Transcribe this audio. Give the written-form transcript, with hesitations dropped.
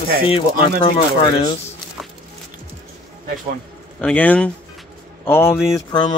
See what my promo card is. Next one. And again, all these promo.